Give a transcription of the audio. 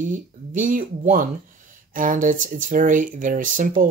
V1, and it's very, very simple.